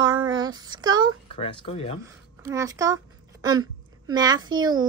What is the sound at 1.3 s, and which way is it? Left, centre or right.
Speech, centre.